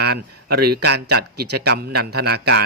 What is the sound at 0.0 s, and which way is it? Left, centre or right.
A man's voice, right.